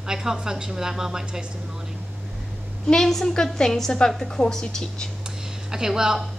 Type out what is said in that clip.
I can't function without Marmite toast in the morning. Name some good things about the course you teach. Okay, well,